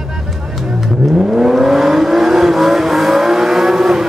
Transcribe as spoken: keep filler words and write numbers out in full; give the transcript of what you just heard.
(no speech)